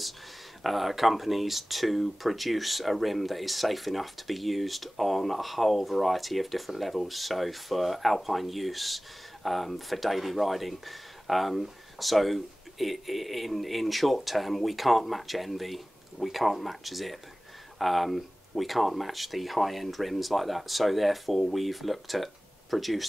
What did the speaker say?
Companies to produce a rim that is safe enough to be used on a whole variety of different levels, so for alpine use, for daily riding. So in short term, we can't match ENVE, we can't match Zipp, we can't match the high-end rims like that. So therefore we've looked at producing